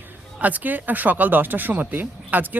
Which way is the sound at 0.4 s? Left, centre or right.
Right.